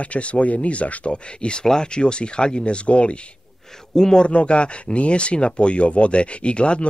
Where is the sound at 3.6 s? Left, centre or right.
Centre.